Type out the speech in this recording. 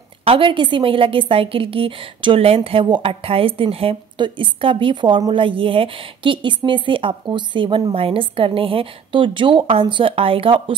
अगर किसी महिला के साइकिल की जो लेंथ है वो 28 दिन है तो इसका भी फॉर्मूला ये है कि इसमें से आपको 7 माइनस करने हैं, तो जो आंसर आएगा।